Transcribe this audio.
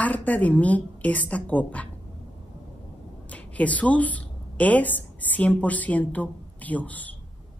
Aparta de mí esta copa. Jesús es 100% Dios.